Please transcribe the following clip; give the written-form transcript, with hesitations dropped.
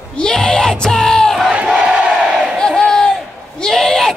이해찬! 이해찬!